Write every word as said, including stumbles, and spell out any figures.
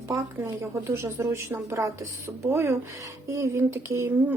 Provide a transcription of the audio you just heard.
Компактний, його дуже зручно брати з собою, і він такий.